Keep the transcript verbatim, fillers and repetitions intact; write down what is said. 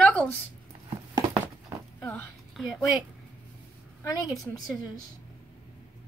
Knuckles. Oh, yeah, wait. I need to get some scissors.